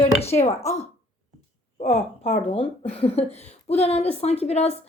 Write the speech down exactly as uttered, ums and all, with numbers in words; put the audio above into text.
Böyle şey var. Ah, oh, pardon. Bu dönemde sanki biraz.